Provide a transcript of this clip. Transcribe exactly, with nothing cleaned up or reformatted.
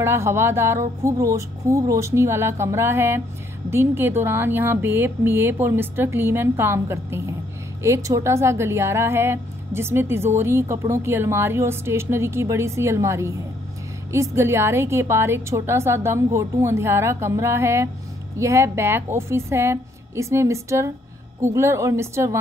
बड़ा हवादार और खूब रोश खूब रोशनी वाला कमरा है। दिन के दौरान यहाँ बेप, मिएप और मिस्टर क्लीमैन काम करते हैं। एक छोटा सा गलियारा है जिसमें तिजोरी, कपड़ों की अलमारी और स्टेशनरी की बड़ी सी अलमारी है। इस गलियारे के पार एक छोटा सा दम घोटू अंधियारा कमरा है। यह बैक ऑफिस है। इसमें मिस्टर कुगलर और मिस्टर।